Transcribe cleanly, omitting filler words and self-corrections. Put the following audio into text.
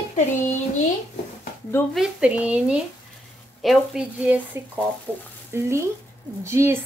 Vitrine, do Vitrine, eu pedi esse copo lindíssimo.